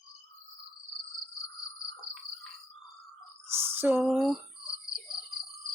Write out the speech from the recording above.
So.